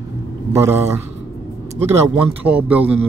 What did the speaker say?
But look at that one tall building in